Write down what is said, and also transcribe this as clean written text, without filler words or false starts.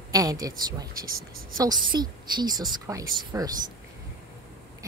and its righteousness. So seek Jesus Christ first.